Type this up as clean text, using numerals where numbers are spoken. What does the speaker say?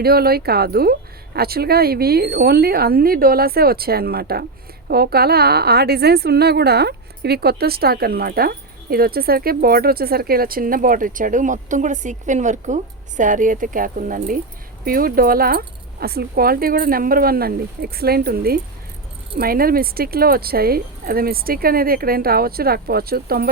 వీడియోలో కాదు, యాక్చువల్గా ఇవి ఓన్లీ అన్ని డోలాసే వచ్చాయన్నమాట. ఒకవేళ ఆ డిజైన్స్ ఉన్నా కూడా ఇవి కొత్త స్టాక్ అనమాట. ఇది వచ్చేసరికి బార్డర్ వచ్చేసరికి ఇలా చిన్న బార్డర్ ఇచ్చాడు. మొత్తం కూడా సీక్వెన్ వర్క్ శారీ అయితే కేకుందండి. ప్యూర్ డోలా, అసలు క్వాలిటీ కూడా నెంబర్ 1 అండి, ఎక్సలెంట్ ఉంది. మైనర్ మిస్టేక్లో వచ్చాయి. అదే మిస్టేక్ అనేది ఎక్కడైనా రావచ్చు, రాకపోవచ్చు. 90.